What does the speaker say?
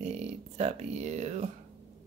W.